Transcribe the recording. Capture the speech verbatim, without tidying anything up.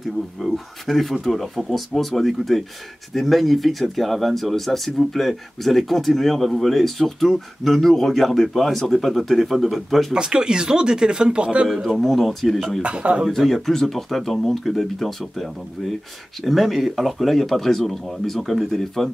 Et vous, vous faites des photos. Alors, faut qu'on se pose, qu'on va écouter. C'était magnifique cette caravane sur le sable. S'il vous plaît, vous allez continuer, on va vous voler. Et surtout, ne nous regardez pas et sortez pas de votre téléphone, de votre poche. Parce qu'ils ont des téléphones portables. Ah ben, dans le monde entier, les gens, ils ont le portable. Ah, oui. Il y a plus de portables dans le monde que d'habitants sur Terre. Donc, vous voyez, et même, et, alors que là, il n'y a pas de réseau dans ce moment-là. Mais ils ont quand même des téléphones.